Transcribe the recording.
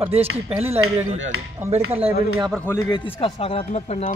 प्रदेश की पहली library Ambedkar library यहाँ पर खोली गई थी। इसका सकारात्मक परिणाम।